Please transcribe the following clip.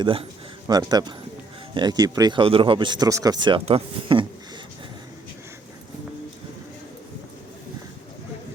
Йде вертеп, який приїхав в Дрогобич з Трускавця, та?